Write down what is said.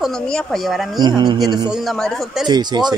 Economía para llevar a mi hija, ¿me entiendes? Soy una madre soltera y pobre.